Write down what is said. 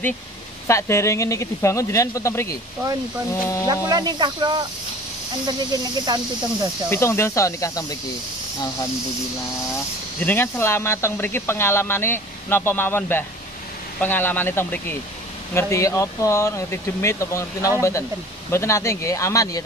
Jadi sakderenge niki dibangun jenengan pun teng mriki? Pun, pun. Oh. Lah kula nikah kula enten iki niki tahun 70. 70 nikah teng mriki. Alhamdulillah. Jenengan selama teng mriki pengalamane napa mawon, Mbah? Pengalamane teng mriki. Ngerti apa, ngerti demit apa ngerti napa mboten? Mboten nate nggih, aman ya.